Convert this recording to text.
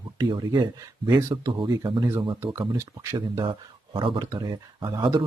ಹುಟ್ಟಿ ಅವರಿಗೆ ಬೇಸತ್ತು ಹೋಗಿ ಕಮ್ಯುನಿಸಮ್ ಅಥವಾ ಕಮ್ಯುನಿಸ್ಟ್ ಪಕ್ಷದಿಂದ ಹೊರಬರ್ತಾರೆ. ಅದಾದರೂ.